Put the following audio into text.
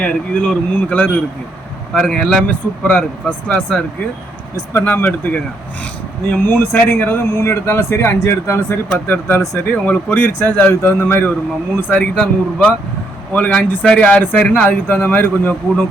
இருக்குது. இதில் ஒரு 3 கலர் இருக்குது பாருங்கள். எல்லாமே சூப்பராக இருக்குது, ஃபஸ்ட் கிளாஸாக இருக்குது. மிஸ் பண்ணாமல் எடுத்துக்கோங்க. நீங்கள் 3 சாரிங்கிறது 3 எடுத்தாலும் சரி, 5 எடுத்தாலும் சரி, 10 எடுத்தாலும் சரி, உங்களுக்கு கொரியர் சார்ஜ் அதுக்கு தகுந்த மாதிரி வருமா. 3 சாரிக்கு தான் 100 ரூபா. உங்களுக்கு 5 சாரி 6 சாரின்னா அதுக்கு தகுந்த மாதிரி கொஞ்சம் கூடும்.